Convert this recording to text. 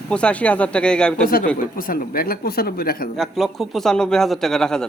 85,000 টাকা এই গাভিটা বিক্রয় করবে। 95, 1,95,000 রাখা যাবে। 1,95,000 টাকা রাখা যাবে।